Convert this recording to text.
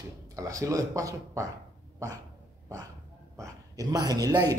Al hacerlo despacio, pa, pa, pa, pa. Es más, en el aire.